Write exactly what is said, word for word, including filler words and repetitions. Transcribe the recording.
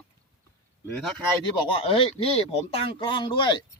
หรือถ้าใครที่บอกว่า เอ้ย พี่ผมตั้งกล้องด้วย